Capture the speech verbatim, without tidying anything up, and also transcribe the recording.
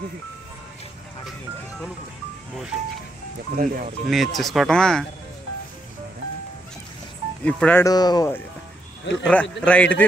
నేర్చేసుకోవటమా? ఇప్పుడు ఆడు రైట్.